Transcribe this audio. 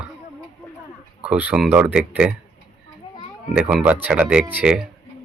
খুব সুন্দর দেখতে। দেখুন বাচ্চাটা দেখছে।